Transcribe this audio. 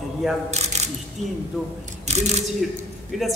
Material distinto, es decir, el